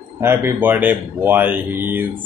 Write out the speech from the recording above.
Happy birthday boy. He is.